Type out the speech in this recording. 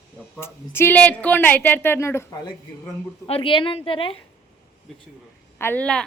ಚೀಲ ಎತ್ಕೊಂಡು ಆಯ್ತಾ ಇರ್ತಾರೆ ನೋಡು. ತಲೆ ಗಿರ್ರಂದ್ಬಿಡ್ತು. ಅವ್ರಿಗೆ ಏನಂತಾರೆ? ಭಿಕ್ಷುಕರು. ಅಲ್ಲ.